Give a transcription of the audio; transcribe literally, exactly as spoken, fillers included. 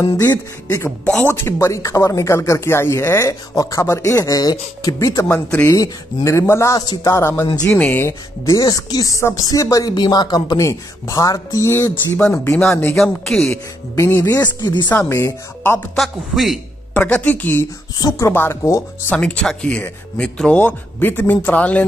संबंधित एक बहुत ही बड़ी खबर निकल करके आई है और खबर ये है कि वित्त मंत्री निर्मला सीतारमन जी ने देश की सबसे बड़ी बीमा कंपनी भारतीय जीवन बीमा निगम के विनिवेश की दिशा में अब तक हुई प्रगति की शुक्रवार को समीक्षा की है। मित्रों, वित्त मंत्रालय।